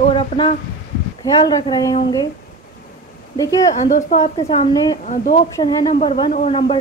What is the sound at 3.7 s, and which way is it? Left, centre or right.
A woman's voice, left.